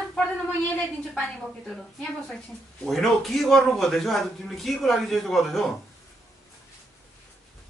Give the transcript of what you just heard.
पर्दैन, म यहीँ ल्याइदिन्छु पानी बकेटहरू। यहाँ बस एकछिन। होइन हौ, के गर्नु खोज्दैछौ आज तिमीले? के को लागि चाहिँ यस्तो गर्दैछौ?